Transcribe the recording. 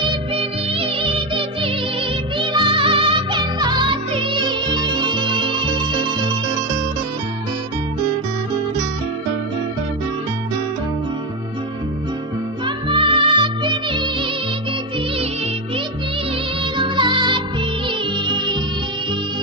Latti.